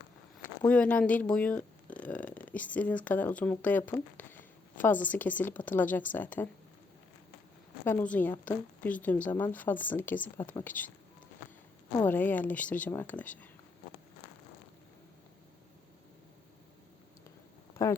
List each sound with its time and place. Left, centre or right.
0.7 s speech: centre
7.9 s a woman's voice: centre
11.9 s a woman's voice: centre
17.8 s a sound: centre